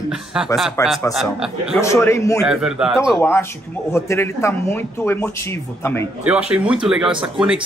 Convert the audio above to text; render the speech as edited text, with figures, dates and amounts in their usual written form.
Com essa participação. Eu chorei muito. É verdade. Então eu acho que o roteiro ele tá muito emotivo também. Eu achei muito legal essa conexão.